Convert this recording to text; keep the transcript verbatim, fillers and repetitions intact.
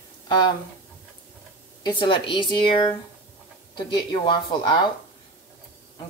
Um, it's a lot easier to get your waffle out.